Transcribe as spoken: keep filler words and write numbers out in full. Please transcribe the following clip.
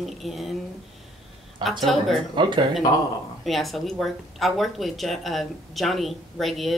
In October. October. Okay. And Oh. Yeah, so we worked. I worked with Jo- uh, Johnny Regia.